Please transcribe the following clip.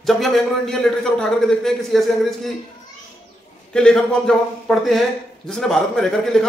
जब भी हम Anglo Indian literature उठा करके देखते हैं, किसी ऐसे अंग्रेज के लेखन को हम जब हम पढ़ते हैं जिसने भारत में रह करके लिखा।